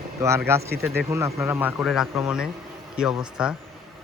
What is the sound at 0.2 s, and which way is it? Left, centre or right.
Speech, centre.